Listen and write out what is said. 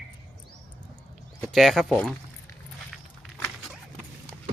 กุญแจครับผม